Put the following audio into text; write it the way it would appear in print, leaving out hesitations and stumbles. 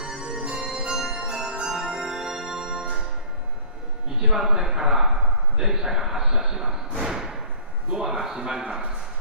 1番線から電車が発車します。ドアが閉まります。